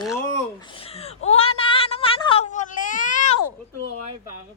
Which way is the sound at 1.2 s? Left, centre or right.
Centre.